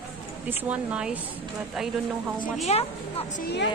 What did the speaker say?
This one nice, but I don't know how much. Celia? Not Celia?